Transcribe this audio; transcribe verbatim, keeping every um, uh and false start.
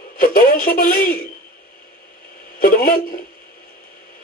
For those who believe, for the mu'min.